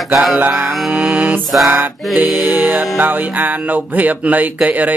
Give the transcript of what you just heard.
កលាំងសាទាដោយអានុភាពនៃកិរិ